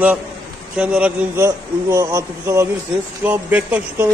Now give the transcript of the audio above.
Kendi aracınıza uygun olan antifriz alabilirsiniz. Şu an Bektaş Usta'nın